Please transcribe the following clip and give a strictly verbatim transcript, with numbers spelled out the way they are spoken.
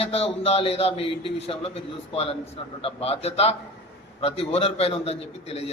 ఉందా లేదా మీ ఇంటి విషయంలో మీరు చూసుకోవాలనిసినటువంటి బాధ్యత ప్రతి ఓనర్ పైన ఉందని చెప్పి తెలియజేస్తాను.